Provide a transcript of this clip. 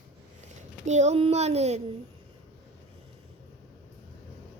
네 엄마는.